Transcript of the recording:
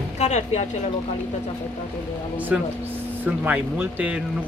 Care ar fi acele localități afectate de alunecări? Sunt mai multe, nu.